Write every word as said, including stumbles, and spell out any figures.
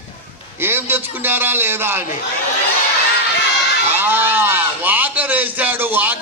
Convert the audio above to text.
ఏం తెచ్చుకున్నారా లేదా అని. ఆ వాటర్ వేసాడు. వాటర్.